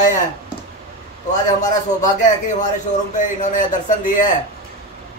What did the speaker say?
आए हैं। तो आज हमारा सौभाग्य है कि हमारे शोरूम पे इन्होंने दर्शन दिए हैं।